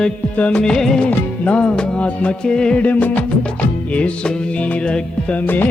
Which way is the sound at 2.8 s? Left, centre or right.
Left.